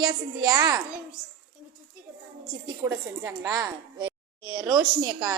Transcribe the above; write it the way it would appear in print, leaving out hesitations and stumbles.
ஏன் செஞ்சியா? சித்தி கூட செஞ்சாங்களா? ரோஷினி அக்கா.